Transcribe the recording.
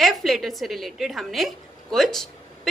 F letter से related हमने कुछ।